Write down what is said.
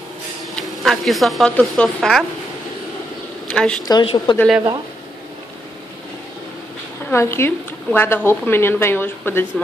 Aqui só falta o sofá, a estante pra poder levar. Aqui, o guarda-roupa, o menino vem hoje pra poder desmontar.